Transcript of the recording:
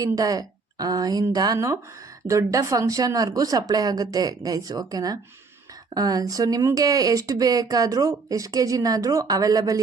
ಇಂದಾನು ದೊಡ್ಡ ಫಂಕ್ಷನ್ವರೆಗೂ ಸಪ್ಲೈ ಆಗುತ್ತೆ ಗೈಸ್, ಓಕೆನಾ? ಸೊ ನಿಮಗೆ ಎಷ್ಟು ಬೇಕಾದರೂ, ಎಷ್ಟು ಕೆಜಿನಾದರೂ ಅವೈಲಬಲ್.